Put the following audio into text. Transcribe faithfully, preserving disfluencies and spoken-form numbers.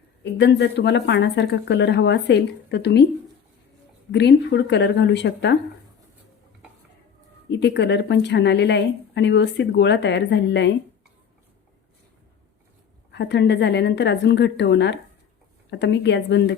एकदम जर तुम्हाला पानासारखा कलर हवा असेल तर तुम्ही green food colour घालू शकता. इथे कलर पण छान आलेला आहे आणि व्यवस्थित गोळा तयार झालेला आहे. हा थंड झाल्यानंतर अजून घट्ट होणार. आता मी गॅस बंद.